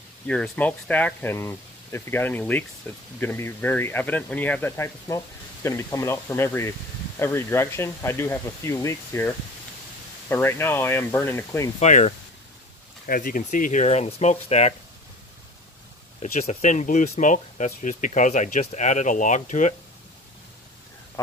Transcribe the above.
Your smokestack, and if you got any leaks, it's going to be very evident when you have that type of smoke. It's going to be coming out from every direction. I do have a few leaks here, but right now I am burning a clean fire. As you can see here on the smokestack, it's just a thin blue smoke. That's just because I just added a log to it.